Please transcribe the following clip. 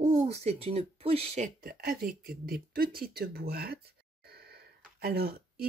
Oh, c'est une pochette avec des petites boîtes. Alors,